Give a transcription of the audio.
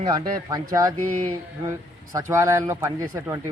అంటే పంచాయతీ సచివాలయాల్లో పనిచేసేటువంటి.